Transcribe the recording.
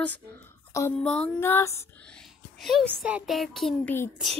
Among Us? Who said there can be two?